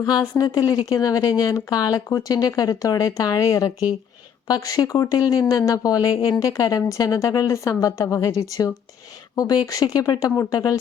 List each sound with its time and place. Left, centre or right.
0.0 s a woman's voice: left